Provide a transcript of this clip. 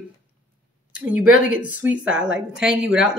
And you barely get the sweet side, like the tangy without